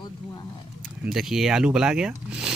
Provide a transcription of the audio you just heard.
देखिए आलू उबला गया।